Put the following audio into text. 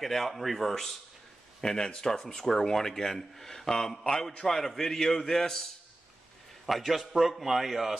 It out in reverse and then start from square one again. I would try to video this. I just broke my